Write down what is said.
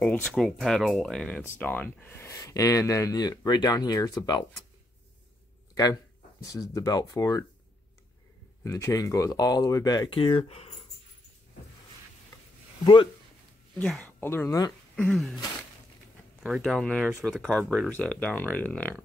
Old school pedal, and it's done. And then right down here is the belt. Okay, this is the belt for it. And the chain goes all the way back here. But yeah, other than that, right down there is where the carburetor's at, down right in there.